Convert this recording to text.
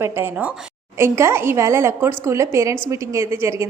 పెట్టాను. ఇంకా ఈవేళ లక్కోడ్ స్కూల్లో పేరెంట్స్ మీటింగ్ అయితే జరిగింది.